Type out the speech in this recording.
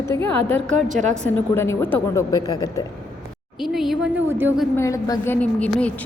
ಜೊತೆಗೆ ಆಧಾರ್ ಕಾರ್ಡ್ ಜೆರಾಕ್ಸನ್ನು ಕೂಡ ನೀವು ತೊಗೊಂಡೋಗ್ಬೇಕಾಗತ್ತೆ. ಇನ್ನು ಈ ಒಂದು ಉದ್ಯೋಗದ ಮೇಳದ ಬಗ್ಗೆ ನಿಮ್ಗೆ ಇನ್ನೂ ಹೆಚ್ಚಿನ.